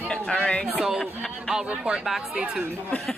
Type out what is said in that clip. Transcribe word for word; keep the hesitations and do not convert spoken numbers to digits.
All right. So I'll report back. Stay tuned.